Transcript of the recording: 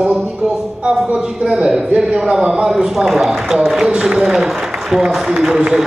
Zawodników, a wchodzi trener. Wielkie brawa, Mariusz Pawlak. To pierwszy trener puławskiej drużyny.